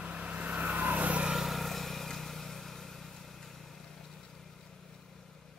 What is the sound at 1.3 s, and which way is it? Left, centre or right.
Vehicle, centre.